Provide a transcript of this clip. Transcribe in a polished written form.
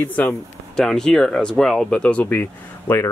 Need some down here as well, but those will be later.